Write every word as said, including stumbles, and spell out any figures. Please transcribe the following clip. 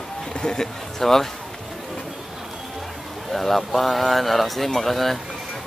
Sama apa? Lalapan orang sini makannya.